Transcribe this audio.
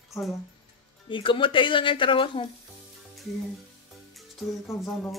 Hola. ¿Y cómo te ha ido en el trabajo? Bien. Estoy descansando.